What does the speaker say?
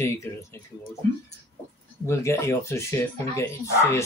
Seeger, I think it was. We'll get you off the ship and get you to see a